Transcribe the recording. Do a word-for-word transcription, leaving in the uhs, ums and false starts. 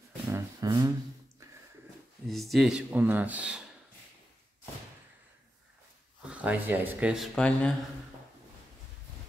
Угу. Здесь у нас хозяйская спальня.